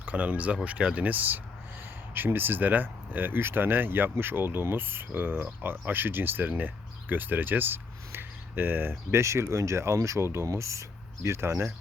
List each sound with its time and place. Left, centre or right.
0.0 s speech: right